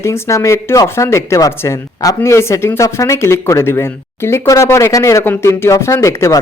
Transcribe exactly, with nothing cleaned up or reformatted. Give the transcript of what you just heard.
Settings নামে একটি option দেখতে পাচ্ছেন। আপনি এই সেটিংস অপশানে ক্লিক করে দিবেন। ক্লিক করার পর এখানে এরকম তিনটি অপশান দেখতে পাচ্ছেন।